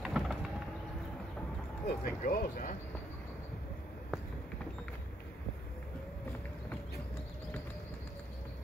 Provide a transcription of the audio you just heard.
Oh, the thing goes, huh?